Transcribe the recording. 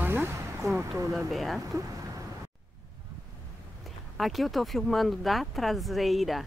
Com o toldo aberto. Aqui eu tô filmando da traseira.